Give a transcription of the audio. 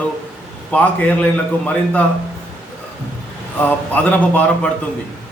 పాక్ ఎయిర్లైన్లకు మరింత అదనపు భారం పడుతుంది.